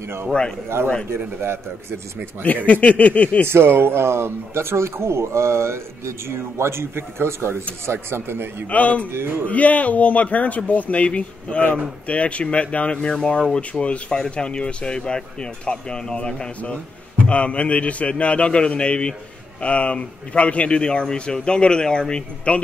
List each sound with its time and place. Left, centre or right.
0.3 s a man's voice: centre
1.1 s speech: right
2.4 s a man's voice: left
3.4 s a man's voice: right
8.6 s a man's voice: left